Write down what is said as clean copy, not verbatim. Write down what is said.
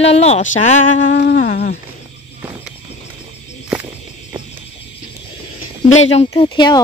Lo lọ sao. Lê rong cứ theo.